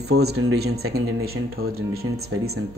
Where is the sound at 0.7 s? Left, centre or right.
Right.